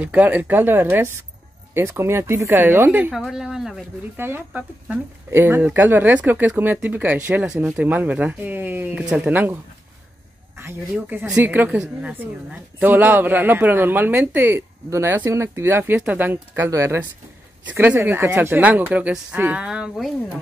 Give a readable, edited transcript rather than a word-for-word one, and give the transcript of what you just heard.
El caldo de res es comida típica de dónde? Por favor, lavan la verdurita ya, papi, mami. El caldo de res creo que es comida típica de Xela, si no estoy mal, ¿verdad? Quetzaltenango. Ah, yo digo que es a Sí, creo que es nacional. Todo lado, ¿verdad? No, pero normalmente donde hacen una actividad, fiestas, dan caldo de res. Creo que en Quetzaltenango, creo que es, sí. Ah, bueno.